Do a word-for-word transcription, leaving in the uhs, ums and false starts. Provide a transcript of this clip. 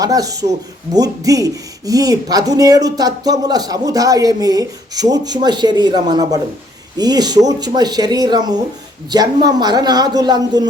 మనస్సు, బుద్ధి, ఈ పదునేడు తత్వముల సముదాయమే సూక్ష్మ శరీరం అనబడును. ఈ సూక్ష్మ శరీరము జన్మ మరణాదులందును.